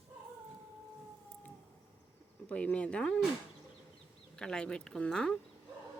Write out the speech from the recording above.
పొయ్యి మీద కళాయి పెట్టుకుందాం.